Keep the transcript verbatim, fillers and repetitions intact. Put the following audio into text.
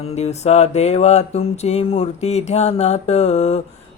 दिवसा देवा तुमची मूर्ती ध्यानात.